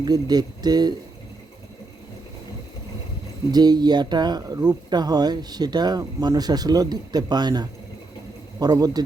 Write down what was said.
দেখতে যে ইয়াটা রূপটা হয় সেটা মানুষ আসলে দেখতে পায় না। পরবর্তী।